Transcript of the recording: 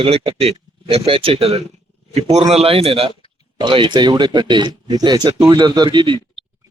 सगळे खड्डे या पॅचच्या शेजारी, ही पूर्ण लाईन आहे ना बघा, इथे एवढे खड्डे, इथे याच्यात टू व्हीलर जर गेली.